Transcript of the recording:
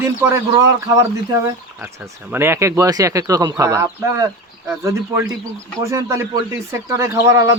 দিন পরে গ্রোয়ার খাবার দিতে হবে। আচ্ছা আচ্ছা, মানে এক এক বয়সে এক এক রকম খাবার। আপনার যদি পোলট্রি পোষেন তাহলে পোলট্রি সেক্টরে খাবার আলাদা।